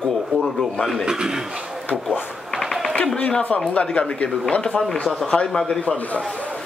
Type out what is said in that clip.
Ko ono do manne. Pourquoi? Ken bire i na famu nga digame ke be ko. Anta famu sasa, xay magari famu sasa.